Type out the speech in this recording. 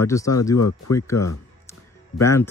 I just thought I'd do a quick band.